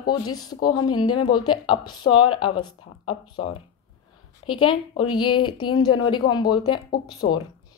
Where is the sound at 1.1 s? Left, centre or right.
Left.